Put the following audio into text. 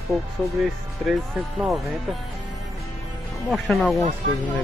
Pouco sobre esse 13190, mostrando algumas coisas nele.